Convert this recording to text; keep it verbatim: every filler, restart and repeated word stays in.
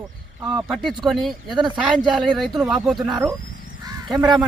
ఆ, పట్టించుకొని ఏదైనా సాయం చేయాలని రైతులు వాపోతున్నారు. కెమెరామెన్.